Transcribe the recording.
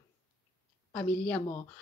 pamilya mo.